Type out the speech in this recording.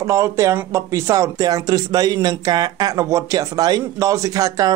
ផ្ដល់ទាំងបទពិសោធន៍ទាំងទ្រឹស្ដីនិងការអនុវត្តជាក់ស្ដែងដល់សិក្ខាកាម។